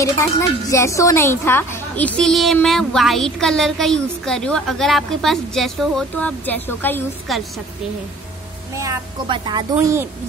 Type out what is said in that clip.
मेरे पास ना जेसो नहीं था, इसीलिए मैं वाइट कलर का यूज़ कर रही हूँ। अगर आपके पास जेसो हो तो आप जेसो का यूज़ कर सकते हैं। मैं आपको बता दूँ,